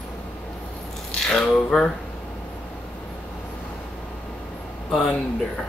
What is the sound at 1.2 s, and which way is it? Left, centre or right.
Speech, centre.